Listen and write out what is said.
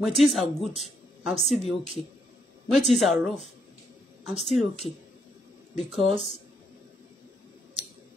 When things are good, I'll still be okay. When things are rough, I'm still okay. Because.